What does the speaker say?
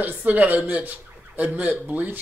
I still gotta admit Bleach.